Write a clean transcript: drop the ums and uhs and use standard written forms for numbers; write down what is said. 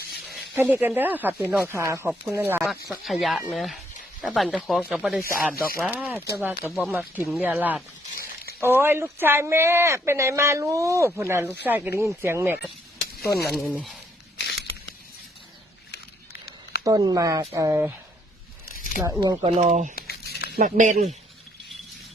แค่นี้กันเด้อค่ะพี่น้องค่ะ ขอบคุณหลายๆ มักสักขยะแหม แต่บ้านเจ้าของก็บ่ได้สะอาดดอกว่า แต่ว่าก็บ่มักถิ่มเรี่ยราด โอ้ย ลูกชายแม่ ไปไหนมาลูก พุ้นน่ะ ลูกชายก็ได้ยินเสียงแม่ ต้นอันนี้นี่ ต้นหมาก หมากอิหยังก็นอ หมากเบน